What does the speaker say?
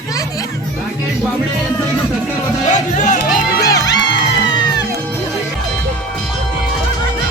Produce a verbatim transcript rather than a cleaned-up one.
राकेश बाबडे यांचा इथे सत्कार होत आहे.